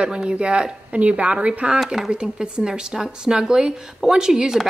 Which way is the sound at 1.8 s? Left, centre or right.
Centre.